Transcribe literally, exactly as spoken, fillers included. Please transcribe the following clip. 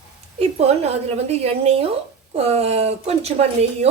இப்போ நான் அதில் வந்து எண்ணெயும் கொஞ்சமாக நெய்யும்.